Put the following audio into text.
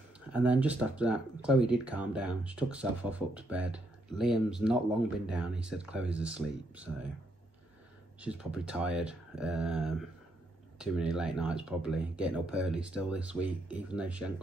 And then just after that, Chloe did calm down. She took herself off up to bed. Liam's not long been down. He said Chloe's asleep, so she's probably tired. Too many late nights probably. Getting up early still this week, even though she hasn't